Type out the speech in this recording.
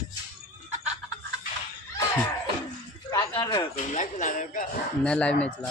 क्या कर रहे हो तुम? लाइव चला रहे हो क्या? नहीं, लाइव नहीं चला।